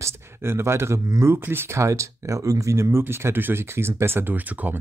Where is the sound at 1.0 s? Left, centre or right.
Right.